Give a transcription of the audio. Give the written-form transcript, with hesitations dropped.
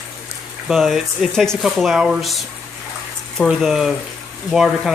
But it takes a couple hours for the water to kind